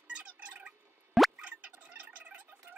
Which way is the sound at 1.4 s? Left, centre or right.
Centre.